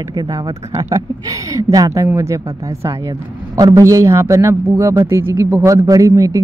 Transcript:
के दावत खा रहा है, जहाँ तक मुझे पता है शायद। और भैया यहाँ पे ना बुआ भतीजी की बहुत बड़ी मीटिंग।